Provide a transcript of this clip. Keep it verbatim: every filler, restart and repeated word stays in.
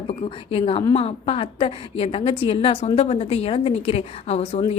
எங்கள் அம்மா, அப்பா, அத்தை, என் தங்கச்சி எல்லா சொந்த பந்தத்தையும் இழந்து நிற்கிறேன். அவள் சொந்த.